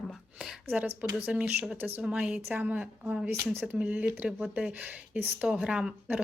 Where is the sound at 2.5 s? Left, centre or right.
Right.